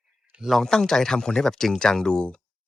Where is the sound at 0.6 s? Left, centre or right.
Centre.